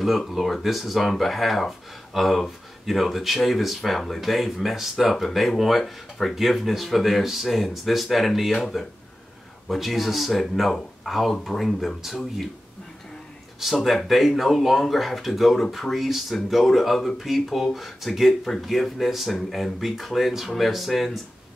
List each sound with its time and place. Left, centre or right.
0.3 s speech: centre
9.7 s speech: centre
13.6 s speech: centre